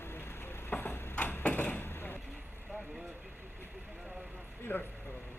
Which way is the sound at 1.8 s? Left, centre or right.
Left.